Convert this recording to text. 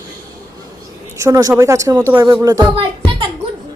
শোনো, সবাইকে আজকের মতো বাই বাই বলে দাও। Bye, tata, good.